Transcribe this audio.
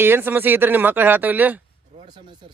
ಏನ್ ಸಮಸ್ಯೆ ಐತ್ರಿ ನಿಮ್ಮ ಮಕ್ಳು ಹೇಳ್ತಾವ ಇಲ್ಲಿ? ರೋಡ್ ಸಮಸ್ಯೆ.